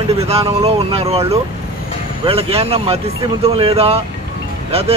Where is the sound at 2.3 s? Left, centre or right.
Centre.